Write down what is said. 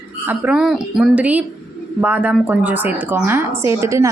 அப்புறம் முந்திரி பாதாம் கொஞ்சம் சேர்த்துக்கோங்க. சேர்த்துட்டு.